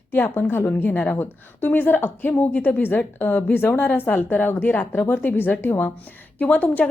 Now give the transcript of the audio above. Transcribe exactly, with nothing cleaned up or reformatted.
ती आपण घालून घेणार आहोत. तुम्ही जर अख्खे मूग इथं भिजत भिजवणार असाल तर अगदी रात्रभर ते भिजत ठेवा किंवा तुमच्याकडे.